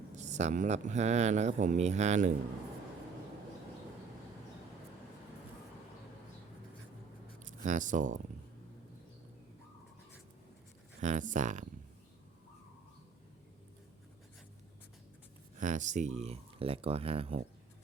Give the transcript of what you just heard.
สำหรับ 5 นะครับผมมี 51 52 53 54 และก็ 56